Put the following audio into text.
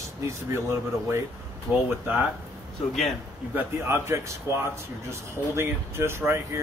Needs to be a little bit of weight. Roll with that. So again, you've got the object squats. You're just holding it just right here.